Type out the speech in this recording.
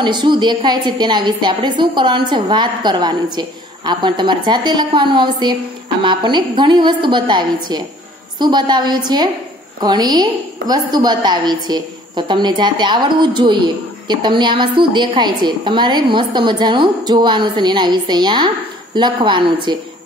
અને શું દેખાય છે તેના વિશે આપણે શું કરવાનું છે? વાત કરવાની છે. આ પણ તમારે જાતે લખવાનું આવશે. આમાં આપણને ઘણી વસ્તુ બતાવી છે. શું બતાવ્યું છે? ઘણી વસ્તુ બતાવી છે. તો તમને જાતે આવડવું જ જોઈએ કે તમને આમાં શું દેખાય છે. તમારે મસ્ત મજાનું જોવાનું છે ને એના વિશે અહીંયા લખવાનું છે.